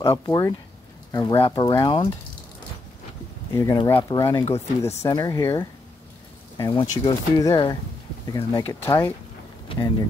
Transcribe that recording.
Upward and wrap around. You're going to wrap around and go through the center here. And once you go through there, you're going to make it tight, and you're